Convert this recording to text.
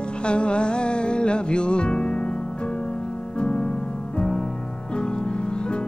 How I love you.